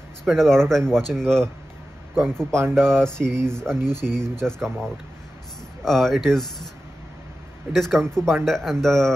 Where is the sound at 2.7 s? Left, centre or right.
Right.